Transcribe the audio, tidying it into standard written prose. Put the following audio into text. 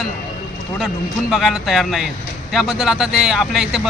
थोडं ढुंकून बघायला तयार नाही आहेत. त्याबद्दल आता ते आपल्या इथे.